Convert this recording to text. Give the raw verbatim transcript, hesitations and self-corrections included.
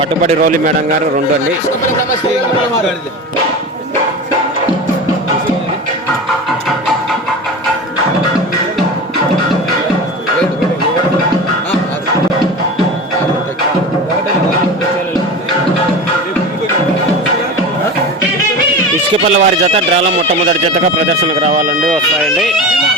కట్టుబడి రోలి మేడం గారు రెండు అండి. ఇసుకపల్లి వారి జత డ్రాలో మొట్టమొదటి జతగా ప్రదర్శనకు రావాలండి, వస్తాయండి.